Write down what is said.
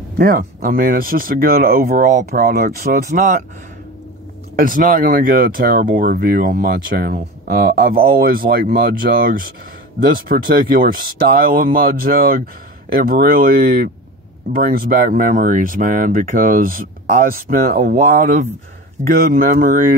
Yeah, I mean, it's just a good overall product. So it's not going to get a terrible review on my channel. I've always liked Mudjugs. This particular style of mud jug, it really brings back memories, man, because I spent a lot of good memories.